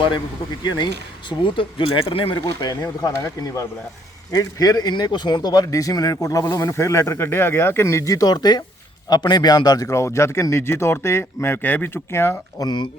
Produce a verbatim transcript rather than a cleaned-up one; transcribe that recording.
وار ایہہ فوٹو کھچی ہے۔ نہیں، ثبوت جو لیٹر نیں میرے کول پئے نیں، اوہ دکھا داں گا کنی وار بلایا۔ ایہہ فیر اینے کچھ ہون توں بعد ڈی سی مالیرکوٹلہ ولوں مینوں فیر لیٹر کڈھیا گیا کہ نجی طور تے اپنے بیان درج کراؤ، جد کہ نجی طور تے میں کہہ وی چکیا اور۔